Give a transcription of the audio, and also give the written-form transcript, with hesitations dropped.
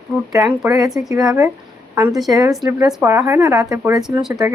পুরো ট্যাঙ্ক পড়ে গেছে কীভাবে। আমি তো সেভাবে স্লিভলেস পরা হয় না, রাতে পরেছিলাম সেটাকে।